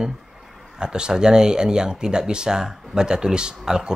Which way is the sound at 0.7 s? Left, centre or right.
Centre.